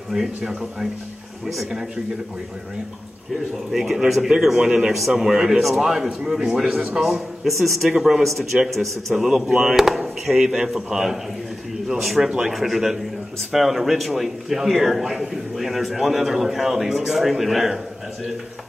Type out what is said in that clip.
Wait, see, I think I can actually get it. Wait, wait, wait. There's a bigger one in there somewhere. Wait, it's alive, it's moving. What is this called? This is Stygobromus dejectus. It's a little blind cave amphipod, little shrimp-like critter that was found originally here, and there's one other locality. It's extremely rare. That's it.